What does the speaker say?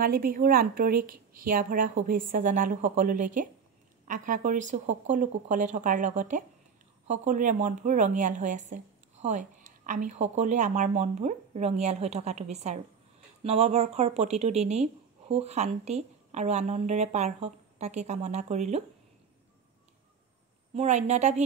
ৰঙালী বিহুৰ আন্তৰিক হিয়া ভৰা শুভেচ্ছা জনালোঁ সকলোলৈকে। আশা কৰিছোঁ সকলো কুশলে থকাৰ লগতে সকলোৰে মনবোৰ ৰঙিয়াল হৈ আছে। হয়, আমি সকলোৱে আমাৰ মনবোৰ ৰঙিয়াল হৈ থকাটো বিচাৰোঁ। নৱবৰ্ষৰ প্ৰতিটো দিনেই সুখ, শান্তি আৰু আনন্দৰে পাৰ হওক, তাকে কামনা কৰিলোঁ। মোৰ অন্য এটা।